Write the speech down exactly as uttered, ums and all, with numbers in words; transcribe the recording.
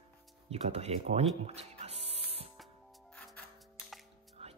床と平行に持ち上げます。はい。